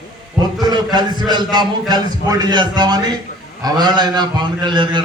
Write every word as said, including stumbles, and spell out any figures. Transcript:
పొత్తులో కలిసి వెళ్తాము, కలిసి పోటీ చేస్తామని ఆవేళ పవన్ కళ్యాణ్ గారు.